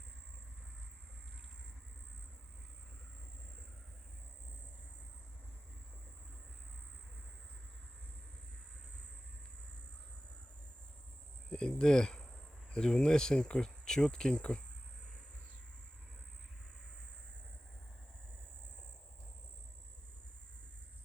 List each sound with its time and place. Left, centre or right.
11.4 s speech: left